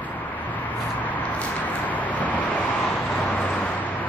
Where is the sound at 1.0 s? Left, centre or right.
Centre.